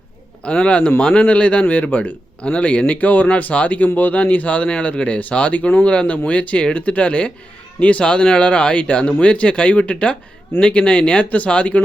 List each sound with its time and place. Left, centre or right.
0.4 s a man's voice: left